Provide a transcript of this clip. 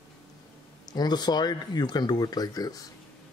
On the side, you can do it like this.